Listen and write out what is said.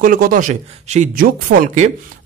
করলে কত আসে, সেই যোগফলকে।